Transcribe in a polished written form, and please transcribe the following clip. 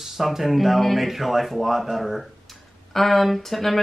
Something that will make your life a lot better. Tip number